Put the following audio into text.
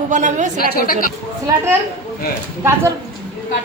বানাবে স্যালাডের গাজর।